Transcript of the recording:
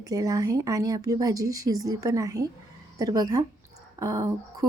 घेतलेला आहे आणि आपली भाजी शिजली पण आहे. तर बघा, खूप.